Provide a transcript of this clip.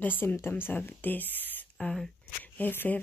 The symptoms of this hay fever.